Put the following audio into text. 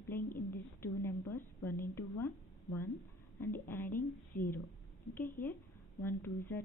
Multiplying in these two numbers, 1 into 1, 1, and adding 0. Okay, here 1 2 are.